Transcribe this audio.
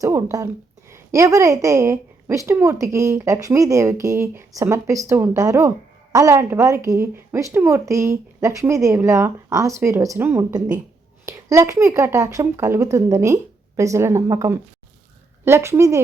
ఉంటారు. ఎవరైతే విష్ణుమూర్తికి లక్ష్మీదేవికి సమర్పిస్తూ ఉంటారో అలాంటి వారికి విష్ణుమూర్తి లక్ష్మీదేవుల ఆశీర్వచనం ఉంటుంది. లక్ష్మీ కటాక్షం కలుగుతుందని ప్రజల నమ్మకం. లక్ష్మీదేవి.